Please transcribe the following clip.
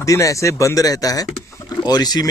दिन ऐसे बंद रहता है और इसी में।